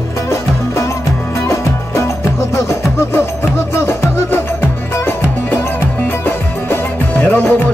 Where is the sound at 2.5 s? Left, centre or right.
Left.